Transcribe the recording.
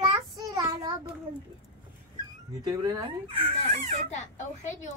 نیته بره ننی؟ نه، ایسه تا او خیلی.